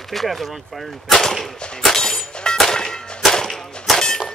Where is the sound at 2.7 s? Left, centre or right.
Centre.